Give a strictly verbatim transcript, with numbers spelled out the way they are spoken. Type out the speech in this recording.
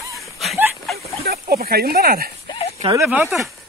Opa, caiu, não dá nada. Caiu, levanta.